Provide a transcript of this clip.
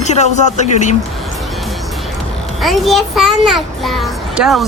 Bir kere havuza atla göreyim. Önce sen atla. Gel havuza.